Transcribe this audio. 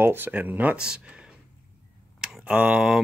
Bolts and nuts.